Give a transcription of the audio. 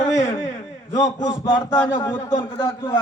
પ્રવીણ, જો પૂછ પાડતા જો ગોતતો ને કદાચ તું.